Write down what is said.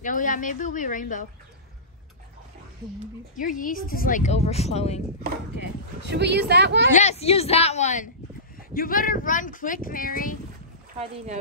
Oh yeah, maybe it'll be rainbow. Your yeast is like overflowing. Okay. Should we use that one? Yes, use that one. You better run quick, Mary. How do you know?